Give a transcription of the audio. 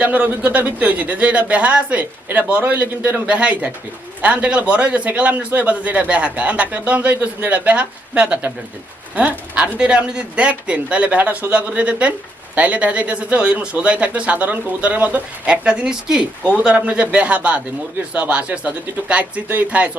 আপনার অভিজ্ঞতার ভিত্তি হয়ে যেত যে এটা বেহা আছে, এটা বড় হইলে কিন্তু এরকম বেহাই থাকবে। এখন যেগুলো বড় হয়ে গেছে সেকালে আপনার সই বাজে যে এটা বেহা কা, এখন ডাক্তার দোকান যাই করছেন যে এটা বেহা, বেহাতার ট্যাবলেট দিন। হ্যাঁ, আর যদি এটা আপনি যদি দেখতেন তাহলে বেহাটা সোজা করে দিতেন, তাইলে দেখা যাইতেছে যে ওইরকম সোজাই থাকতে সাধারণ কবুতরের মতো। একটা জিনিস কি, কবুতর আপনি যে বেহা বাদে মুরগির সব আশের সব যদি একটু কাটচিতই থাকে।